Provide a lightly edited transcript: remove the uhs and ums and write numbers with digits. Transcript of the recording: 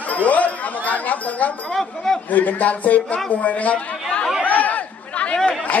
หยุดกรรมการนับกันครับ นี่เป็นการ save นักมวยนะครับ